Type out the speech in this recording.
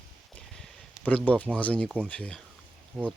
Придбав в магазині Комфі. От.